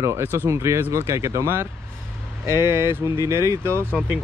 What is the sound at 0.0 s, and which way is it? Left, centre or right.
Speech, right.